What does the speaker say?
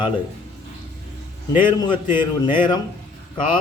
4. நேர்முகத் தேர்வு நேரம்.